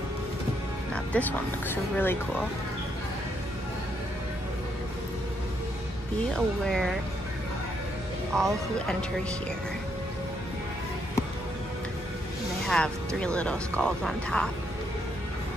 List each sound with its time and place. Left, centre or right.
0.9 s speech: centre
6.3 s speech: centre
8.3 s speech: centre
12.6 s speech: centre